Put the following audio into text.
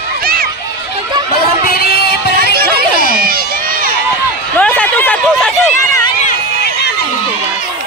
Menghampiri pelari ketiga. Satu, satu, satu.